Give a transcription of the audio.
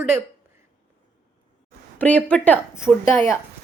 പ്രിയപ്പെട്ട ഫുഡായ.